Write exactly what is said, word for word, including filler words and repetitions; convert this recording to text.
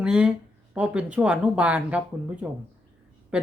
นี้เพราะเป็นช่วงอนุบาลครับคุณผู้ชม